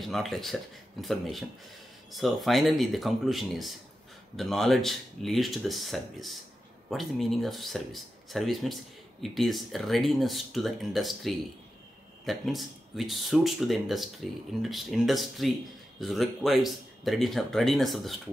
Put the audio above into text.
Not lecture, information. So finally the conclusion is the knowledge leads to the service. What is the meaning of service? Service means it is readiness to the industry. That means which suits to the industry. Industry requires the readiness of the student.